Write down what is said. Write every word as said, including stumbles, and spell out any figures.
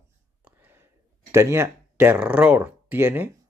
Tenía terror, tiene.